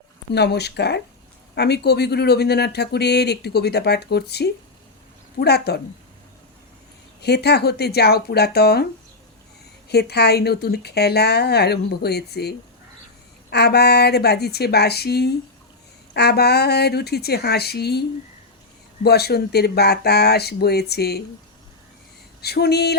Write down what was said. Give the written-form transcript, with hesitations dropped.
নমস্কার, আমি কবিগুরু রবীন্দ্রনাথ ঠাকুরের একটি কবিতা পাঠ করছি, পুরাতন। হেথা হতে যাও পুরাতন, হেথায় নতুন খেলা আরম্ভ হয়েছে। আবার বাজিছে বাঁশি, আবার উঠিছে হাসি, বসন্তের বাতাস বয়েছে। সুনীল।